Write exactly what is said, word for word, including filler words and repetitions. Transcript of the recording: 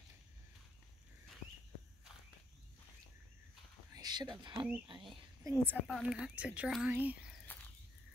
I should have hung my things up on that to dry.